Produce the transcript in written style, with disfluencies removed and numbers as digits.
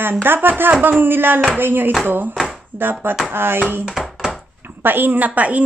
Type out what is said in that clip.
Dapat habang nilalagay nyo ito, dapat ay pain na pain.